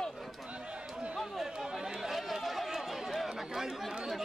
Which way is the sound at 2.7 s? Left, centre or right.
Centre.